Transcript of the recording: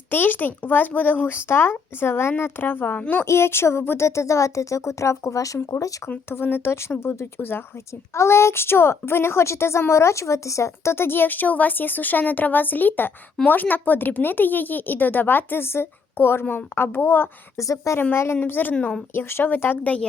Тиждень у вас буде густа зелена трава. Ну і якщо ви будете давати таку травку вашим курочкам, то вони точно будуть у захваті. Але якщо ви не хочете заморочуватися, то тоді, якщо у вас є сушена трава з літа, можна подрібнити її і додавати з кормом або з перемеленим зерном, якщо ви так даєте.